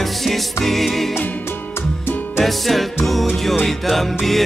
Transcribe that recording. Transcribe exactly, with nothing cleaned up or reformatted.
Existir es el tuyo y también.